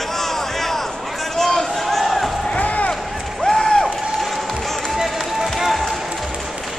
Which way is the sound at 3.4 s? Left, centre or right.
Centre.